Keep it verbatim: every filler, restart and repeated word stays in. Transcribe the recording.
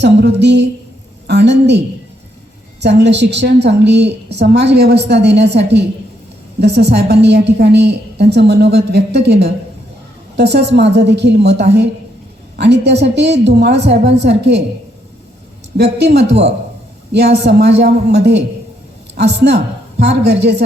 समृद्धी, आनंदी, चांगलं शिक्षण, चांगली समाजव्यवस्था देण्यासाठी जसं साहेबांनी या ठिकाणी त्यांचं मनोगत व्यक्त केलं, तसंच माझं देखील मत आहे. आणि त्यासाठी धुमाळ साहेबांसारखे व्यक्तिमत्व या समाजामध्ये असणं फार गरजेचं.